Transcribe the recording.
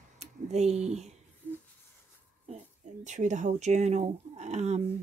the whole journal.